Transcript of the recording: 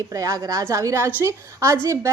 પ્રયાગરાજ આવી રહ્યા છે. આજે બે